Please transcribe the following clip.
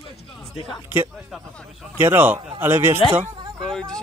Zdycha? Kiero, ale wiesz co?